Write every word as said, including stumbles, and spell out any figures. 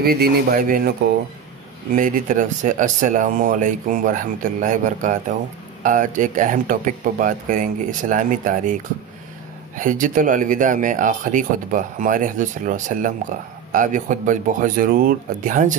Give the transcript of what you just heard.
सभी दीनी भाई बहनों को मेरी तरफ से अस्सलामु अलैकुम वरहमतुल्लाहि वबरकातुहू। आज एक अहम टॉपिक पर बात करेंगे, इस्लामी तारीख़। हिज्जतुल अलविदा में आखिरी खुतबा हमारे हज़रत सल्लल्लाहु अलैहि वसल्लम का। आप ये खुतबा बहुत ज़रूर ध्यान से।